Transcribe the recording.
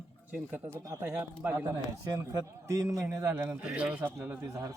शेणखताचं आता ह्या बागेला? आता नाही, शेणखत 3 महिने झाल्यानंतर ज्यावेळेस आपल्याला ते झाड.